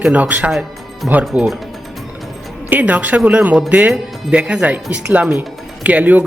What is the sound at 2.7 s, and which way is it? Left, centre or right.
Speech, right.